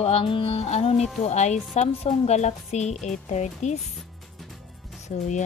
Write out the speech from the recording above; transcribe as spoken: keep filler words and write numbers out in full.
Ang ano nito ay Samsung Galaxy A thirty. So, yan.